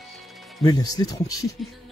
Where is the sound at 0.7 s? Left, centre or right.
Centre.